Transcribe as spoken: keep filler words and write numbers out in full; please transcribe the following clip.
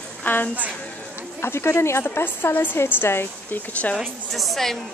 And have you got any other bestsellers here today that you could show us? The same.